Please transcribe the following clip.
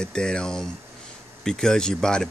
That because you buy the